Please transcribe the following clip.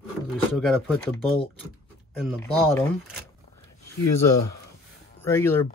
We still got to put the bolt in the bottom. Use a regular